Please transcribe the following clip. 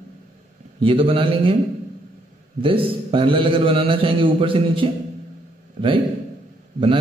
ये तो बना लेंगे हम। This parallel अगर बनाना चाहेंगे ऊपर से नीचे, राइट, बना।